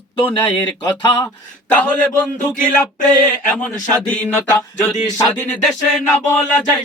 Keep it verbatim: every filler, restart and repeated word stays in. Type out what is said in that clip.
ন্যায়ের কথা। তাহলে বন্ধু কি লাভ পেয়ে এমন স্বাধীনতা, যদি স্বাধীন দেশে না বলা যায়।